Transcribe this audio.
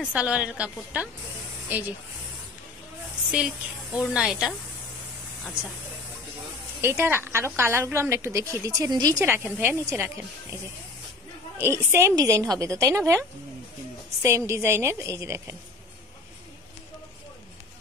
সালোয়ারের কাপড়টা এই যে সিল্ক ওড়না এটা। আচ্ছা, এটার আরো কালারগুলো আমরা একটু দেখিয়ে দিচ্ছি। নিচে রাখেন ভাইয়া, নিচে রাখেন। এই যে এই সেম ডিজাইন হবে তো, তাই না ভাইয়া? সেম ডিজাইনের। এই যে দেখেন।